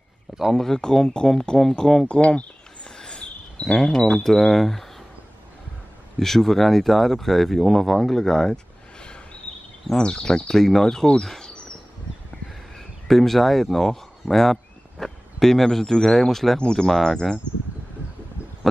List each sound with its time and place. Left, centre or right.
0.5 s speech: centre
2.0 s a sound: left
3.0 s speech: left; by 4.8 s centre
6.1 s speech: centre
9.9 s speech: centre
11.2 s a sound: centre
12.7 s speech: centre
16.5 s speech: left
16.8 s speech: centre